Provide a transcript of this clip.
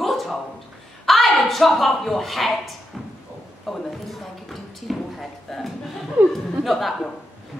You're told, I would chop off your head. Oh, and the things I could do to your head there. Not that one.